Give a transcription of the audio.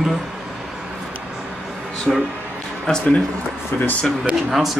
So that's been it for this 7-bedroom house.